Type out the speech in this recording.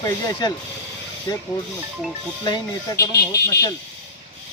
पाहिजे असेल ते कुठल्याही नेत्याकडून होत नसेल.